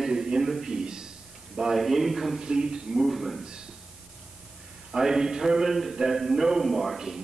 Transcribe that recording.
In the piece by incomplete movements. I determined that no marking.